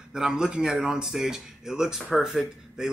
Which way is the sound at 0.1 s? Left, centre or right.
Centre.